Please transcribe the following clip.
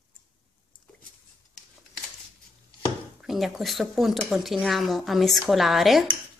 Quindi a questo punto continuiamo a mescolare.